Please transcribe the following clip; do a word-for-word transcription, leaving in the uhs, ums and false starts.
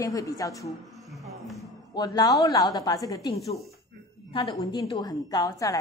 会比较粗。我牢牢的把这个定住，它的稳定度很高。再来。